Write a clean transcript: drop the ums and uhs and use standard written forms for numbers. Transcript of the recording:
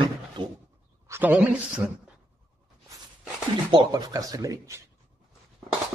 Estou um homem santo. Filho de porco vai ficar sem leite.